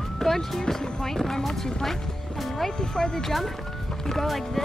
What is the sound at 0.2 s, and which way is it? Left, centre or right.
Speech, centre.